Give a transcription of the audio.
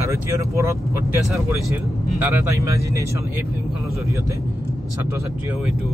ভাৰতীয়ৰ ওপৰত অত্যাচাৰ কৰিছিল, তাৰ এটা ইমাজিনেশ্যন এই ফিল্মখনৰ জৰিয়তে ছাত্ৰ ছাত্ৰীয়েও এইটো।